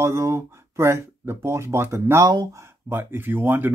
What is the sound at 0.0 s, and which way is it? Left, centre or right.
Speech, right.